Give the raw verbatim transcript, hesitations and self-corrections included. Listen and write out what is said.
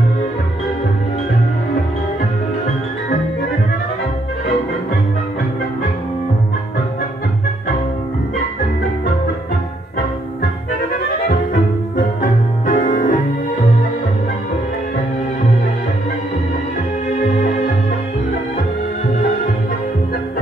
(no speech)